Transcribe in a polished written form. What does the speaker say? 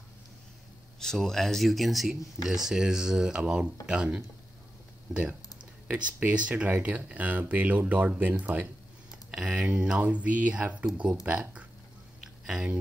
So as you can see, this is about done. There, it's pasted right here, payload.bin file. And now we have to go back and